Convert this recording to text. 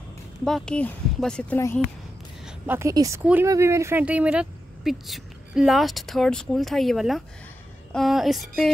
बाकी बस इतना ही। बाकी स्कूल में भी मेरी फ्रेंड थी, मेरा last third school था ये वाला। इस पे।